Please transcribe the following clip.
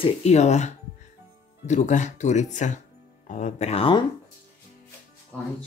I ova druga turica, ova brown. Sklonit ću.